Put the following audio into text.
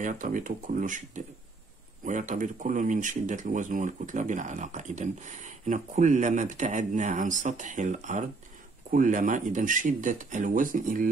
ويرتبط كل من شدة الوزن والكتلة بالعلاقة. إذن هنا كلما ابتعدنا عن سطح الأرض كلما إذن شدة الوزن.